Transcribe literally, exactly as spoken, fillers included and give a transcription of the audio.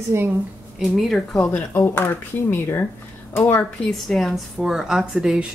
Using a meter called an O R P meter. O R P stands for oxidation.